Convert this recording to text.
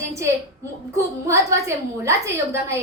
यांचे खूप महत्त्वाचे मोलाचे योगदान आहे.